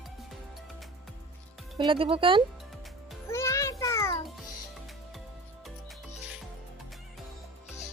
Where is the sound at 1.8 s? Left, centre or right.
Right.